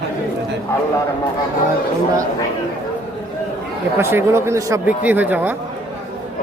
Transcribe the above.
আর আমরা এপাশে এগুলো কিন্তু সব বিক্রি হয়ে যাওয়া।